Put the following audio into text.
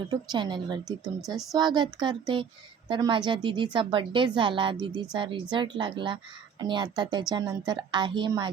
YouTube चॅनलवरती तुमचं स्वागत करते. तर माझ्या दीदीचा बड्डे झाला, दीदीचा रिझल्ट लागला आणि आता त्याच्यानंतर आहे.